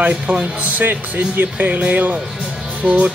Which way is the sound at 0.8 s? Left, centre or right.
Right.